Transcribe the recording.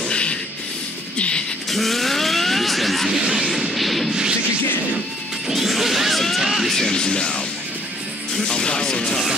This ends now. Think again. I'll buy some time. This ends now. I'll buy some time.